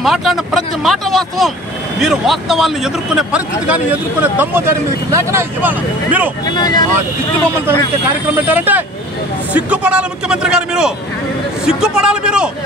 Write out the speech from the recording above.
మాట్లాడిన ప్రతి మాట వాస్తవం. మీరు వాస్తవాలను ఎదుర్కొనే పరిస్థితి కానీ ఎదుర్కొనే దమ్ము ధైర్యం మీకు లేకనే ఇవాళ మీరు ఆ దిష్టి బొమ్మలు తగిలించే కార్యక్రమం పెట్టారంటే సిగ్గుపడాలి ముఖ్యమంత్రి గారు, మీరు సిగ్గుపడాలి మీరు.